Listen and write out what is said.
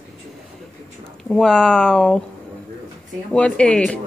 Wow. What a